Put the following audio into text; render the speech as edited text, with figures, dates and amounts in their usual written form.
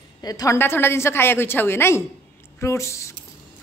ଥଣ୍ଡା ଥଣ୍ଡା ଜିନିଷ ଖାଇବାକୁ ଇଚ୍ଛା ହୁଏ ନାଇଁ? ଫ୍ରୁଟ୍ସ।